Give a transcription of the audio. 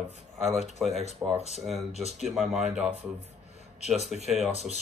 I like to play Xbox and just get my mind off of just the chaos of